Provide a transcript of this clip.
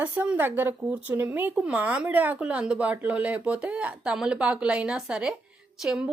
కలశం దగ్గర కూర్చుని మీకు మామిడి ఆకులు అందుబాటులో లేకపోతే తమలపాకులైనా సరే చెంబు.